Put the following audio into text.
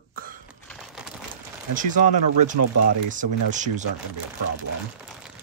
And she's on an original body, so we know shoes aren't going to be a problem.